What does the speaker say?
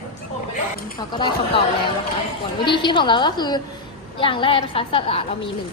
เราก็ได้คำตอบแล้วนะคะทุกคนวิธีคิดของเราก็คือ อย่างแรกนะคะสระเรามีหนึ่ง